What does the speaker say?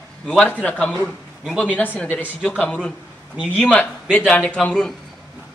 Mi wartira Cameroun, min bo mi nastina nder studio Cameroun, mi yima be daande Cameroun.